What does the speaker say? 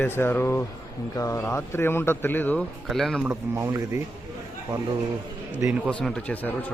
చేశారు. ఇంకా రాత్రి ఏముంటుందో తెలీదు. కళ్యాణ మండపం మామూలుగా ఇది వాళ్ళు దీనికోసం ఎంత చేశారు.